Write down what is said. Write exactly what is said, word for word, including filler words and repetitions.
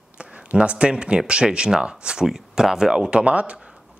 Następnie przejdź na swój prawy automat.